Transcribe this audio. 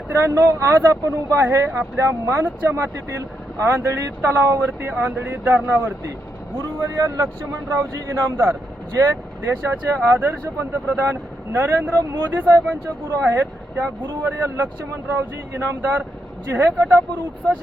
मित्रांनो, आज आपण उभा आहे आपल्या मानच्या मातीतील आंधळी तलावावरती, आंधळी धरणावरती. गुरुवर्य लक्ष्मणरावजी इनामदार, जे देशाचे आदर्श पंतप्रधान नरेंद्र मोदी साहेबांचे गुरु आहेत, त्या गुरुवर्य लक्ष्मणरावजी इनामदार जिहेकटापूर उपसा.